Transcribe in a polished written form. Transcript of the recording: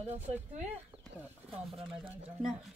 نه.